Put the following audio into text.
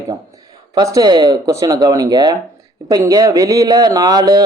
First கொஸ்டினை கவனிங்க. இப்போ இங்கே வெளியில் 4,